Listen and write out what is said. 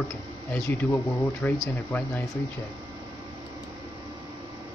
Working as you do at World Trade Center, Flight 93 check.